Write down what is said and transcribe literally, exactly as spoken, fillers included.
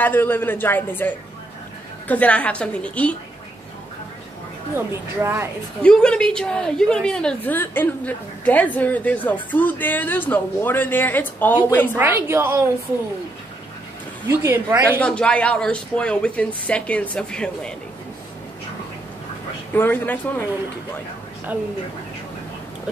Rather live in a dry desert, because then I have something to eat. You're gonna be dry. It's gonna You're gonna be dry. You're gonna be in the in the desert. There's no food there. There's no water there. It's always You can bring your own food. You can bring. That's gonna dry out or spoil within seconds of your landing. You wanna read the next one or you wanna keep going? I don't know.